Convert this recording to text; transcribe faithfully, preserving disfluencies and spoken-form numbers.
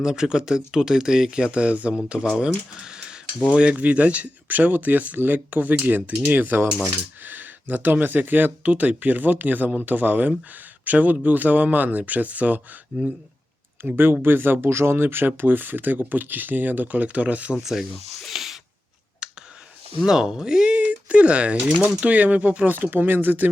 Na przykład te, tutaj te, jak ja teraz zamontowałem, bo jak widać, przewód jest lekko wygięty, nie jest załamany. Natomiast jak ja tutaj pierwotnie zamontowałem, przewód był załamany, przez co byłby zaburzony przepływ tego podciśnienia do kolektora ssącego. No i tyle. I montujemy po prostu pomiędzy tymi.